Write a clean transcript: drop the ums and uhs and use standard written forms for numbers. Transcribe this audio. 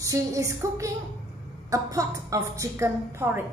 She is cooking a pot of chicken porridge.